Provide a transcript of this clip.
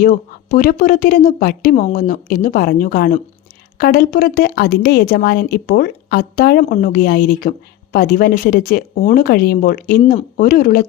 അയ്യോ, പുരപ്പുറത്തിരുന്നു പട്ടി മോങ്ങുന്നു എന്നു പറഞ്ഞു കാണും. കടൽപ്പുറത്ത് അതിന്റെ യജമാനൻ ഇപ്പോൾ അത്താഴം ഉണ്ണുകയായിരിക്കും. പതിവനുസരിച്ച് ഊണു കഴിയുമ്പോൾ ഇന്നും ഒരു ഉരുള.